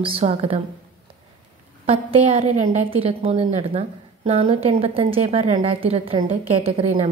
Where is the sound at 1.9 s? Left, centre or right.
Right.